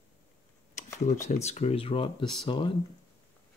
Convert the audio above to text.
Phillips head screws right beside.